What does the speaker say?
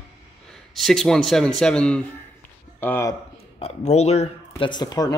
6177 roller. That's the part number.